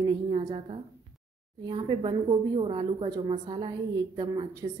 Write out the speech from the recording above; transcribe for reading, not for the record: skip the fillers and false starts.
नहीं आ जाता। तो यहाँ पे बंद गोभी और आलू का जो मसाला है ये एकदम अच्छे से।